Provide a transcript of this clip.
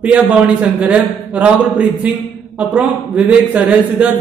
Priya Bhavani Shankar, Rakul breath Singh, அப்புறம் Vivek sir, Siddharth.